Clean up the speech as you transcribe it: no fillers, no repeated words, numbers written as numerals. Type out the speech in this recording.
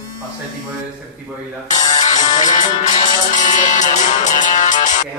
Para ese tipo de vida. Pero si hay algo que no que es.